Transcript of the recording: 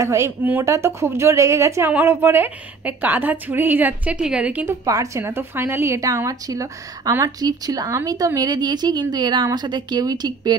দেখো এই মোটা তো খুব জোর রেগে গেছে আমার ওপরে, কাঁধা ছুঁড়েই যাচ্ছে, ঠিক আছে, কিন্তু পারছে না। তো ফাইনালি এটা আমার ছিল, আমার ট্রিপ ছিল, আমি তো মেরে দিয়েছি, কিন্তু এরা আমার সাথে কেউই ঠিক পেরে।